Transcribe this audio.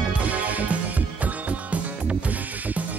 (no speech)